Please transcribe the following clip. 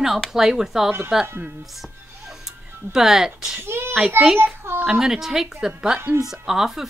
Play with all the buttons. But I think I'm going to take the buttons off of